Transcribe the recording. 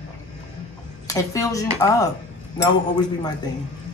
It fills you up. That will always be my thing.